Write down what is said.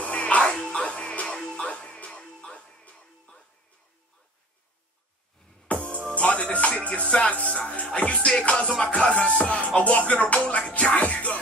Part of the city of silence. I used to hear cuz with my cousins. I walk in the room like a giant.